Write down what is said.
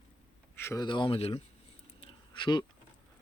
Şöyle devam edelim. Şu.